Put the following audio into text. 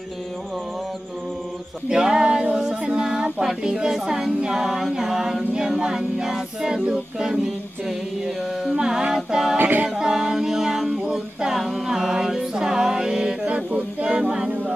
Byārosanā paṭighasaññā nāññamaññassa dukkhamiccheyya. Mātā yathā niyaṃ puttaṃ āyusā ekaputtamanurakkhe.